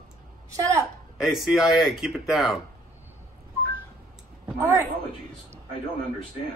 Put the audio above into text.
Shut up. Hey, CIA, keep it down. My apologies. I don't understand.